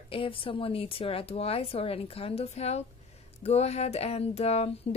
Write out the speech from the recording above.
If someone needs your advice or any kind of help, go ahead and do